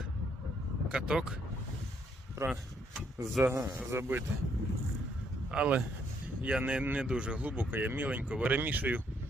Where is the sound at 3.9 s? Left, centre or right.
Right.